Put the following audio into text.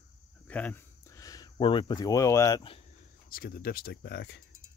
Okay, where do we put the oil at? Let's get the dipstick back.